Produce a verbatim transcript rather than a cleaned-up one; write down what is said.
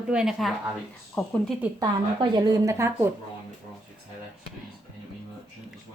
ด้วยนะคะ Alex. ขอบคุณที่ติดตามแล้วก็อย่าลืมนะคะ กด Rhyme that rhymes with Tell S, but he's a penalty merchant as well.